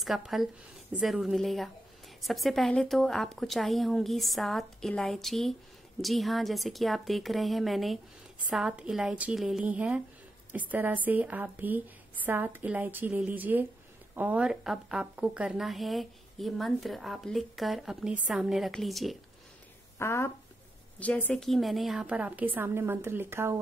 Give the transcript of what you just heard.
इसका फल ज़रूर मिलेगा। सबसे पहले तो आपको चाहिए होंगी 7 इलायची। जी हाँ, जैसे कि आप देख रहे हैं मैंने 7 इलायची ले ली हैं। इस तरह से आप भी 7 इलायची ले लीजिए। और अब आपको करना है, ये मंत्र आप लिखकर अपने सामने रख लीजिए। आप जैसे कि मैंने यहाँ पर आपके सामने मंत्र लिखा हुआ।